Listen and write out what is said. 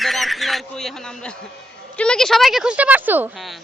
আর player কই এখন আমরা? তুমি কি সবাইকে খুঁজতে পারছো? হ্যাঁ।